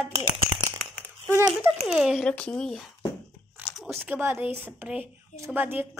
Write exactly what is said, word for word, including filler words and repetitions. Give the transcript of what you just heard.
ये तूने अभी तक ये रखी हुई है। उसके बाद ये स्प्रे, उसके बाद ये।